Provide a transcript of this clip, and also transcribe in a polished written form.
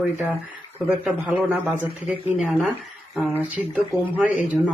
এটা খুব একটা ভালো না, বাজার থেকে কিনে আনা, সিদ্ধ কম হয়, এই জন্য।